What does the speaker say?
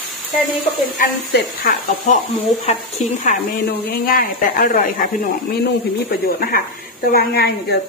แค่นี้ก็เป็นอันเสร็จค่ะ กระเพาะหมูผัดขิงค่ะ เมนูง่ายๆ แต่อร่อยค่ะพี่น้อง เมนูที่มีประโยชน์นะคะ แต่ว่าง่ายนี่ก็